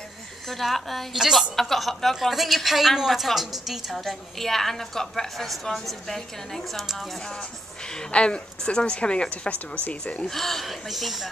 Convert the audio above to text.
Good, aren't they? I've got hot dog ones. I think you pay more attention to detail, don't you? Yeah, and I've got breakfast ones with bacon and eggs on and all sorts. So it's obviously coming up to festival season. My favourite.